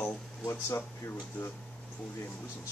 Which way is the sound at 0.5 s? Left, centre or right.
Left.